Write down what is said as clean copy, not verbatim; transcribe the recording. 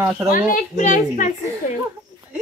অনেক প্রাইজ পাইছে।